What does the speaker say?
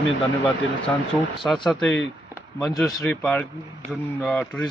हामी धन्यवाद दिन चाहन्छौँ। साथसाथै मञ्जुश्री पार्क जुन टुरिज्म।